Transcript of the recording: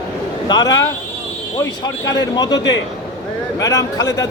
তারা ওই সরকারের মদতে ম্যাডাম খালেদা।